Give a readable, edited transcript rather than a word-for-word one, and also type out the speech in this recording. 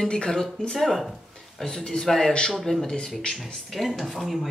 Die Karotten selber. Also das war ja schade, wenn man das wegschmeißt, gell? Dann fange ich mal.